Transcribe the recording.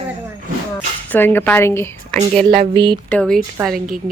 So இங்கே பாருங்க, அங்கே எல்லாம் வீட்டு வீட்டு பாருங்க. இங்கே.